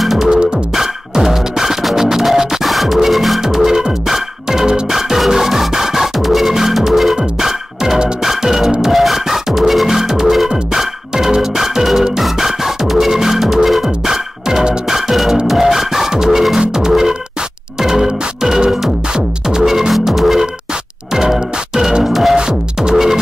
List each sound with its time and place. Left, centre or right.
0.0 s music: centre
0.3 s music: right
0.7 s music: centre
3.4 s music: centre
22.4 s music: centre